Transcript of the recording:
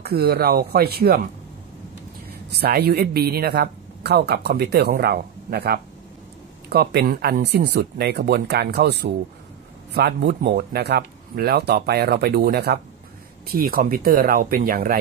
คือเราค่อยเชื่อม สาย USB นี้นะครับ เข้ากับคอมพิวเตอร์ของเรานะครับ ก็เป็นอันสิ้นสุดในกระบวนการเข้าสู่ Fastboot Mode นะครับ แล้วต่อไปเราไปดูนะครับ ที่คอมพิวเตอร์เราเป็นอย่างไร